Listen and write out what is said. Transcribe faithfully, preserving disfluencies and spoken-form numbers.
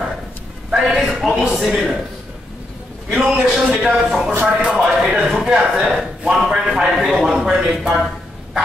তাই it is almost similar. Elongation যেটা সম্প্রসারিত হয়, এটা জুটে আছে one point five থেকে one point eight.